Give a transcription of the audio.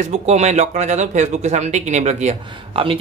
Facebook को मैं lock करना चाहता हूँ, फेसबुक के सामने टिक इनेबल किया। अब नीचे।